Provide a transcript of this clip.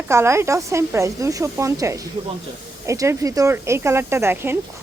Colour, এটাও same price 250। 250। এটার ভিতর এই কালারটা দেখেন।